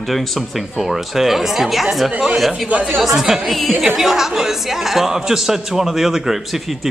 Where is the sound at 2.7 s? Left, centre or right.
Right.